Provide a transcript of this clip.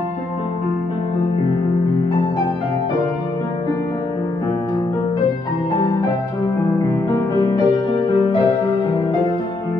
(no speech)